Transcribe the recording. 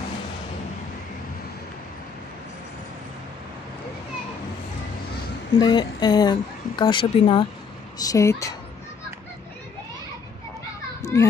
İndi qarşı bina şehit.